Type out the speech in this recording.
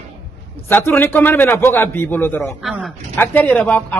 Saturu, ni commande bɛna bɔ ka bin i bolo dɔrɔn, acteur yɛrɛ b'a.